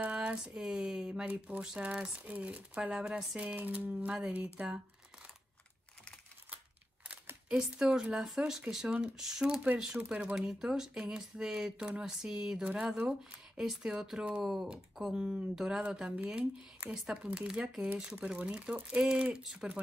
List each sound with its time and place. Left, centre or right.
0.0 s speech: centre
7.4 s speech: centre